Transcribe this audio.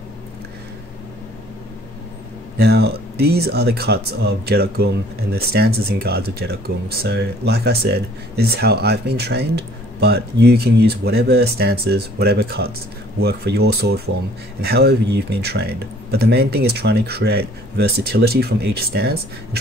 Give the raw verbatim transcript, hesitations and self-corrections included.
Now, these are the cuts of Jeok Geum and the stances and guards of Jeok Geum. So, like I said, this is how I've been trained, but you can use whatever stances, whatever cuts work for your sword form and however you've been trained. But the main thing is trying to create versatility from each stance and